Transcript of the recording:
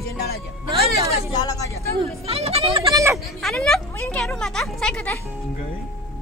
Jendela aja. Mana? Jalan aja. Ada, ini kayak rumah ta? Saya ikut, eh. Enggak, eh.